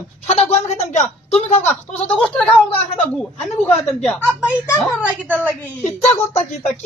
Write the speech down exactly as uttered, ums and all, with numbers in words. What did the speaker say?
সাদা গু আমি খাইতাম কিয়া? তুমি খাও গা, তোমার সাথে গোষ্ঠী খাও গা সাদা গু, আমি গু খাইতাম কিয়া? আব্বা, ইতা করা কিতার লাগি? ইচ্ছা করতা কি তা? কি?